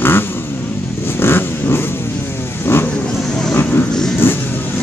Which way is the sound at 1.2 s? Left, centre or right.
Left.